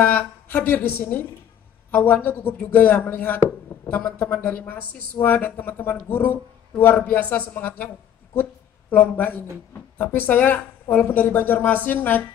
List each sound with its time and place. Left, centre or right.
0.0 s speech: left
8.9 s speech: left